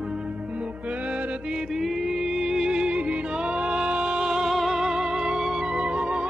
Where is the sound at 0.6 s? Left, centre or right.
Right.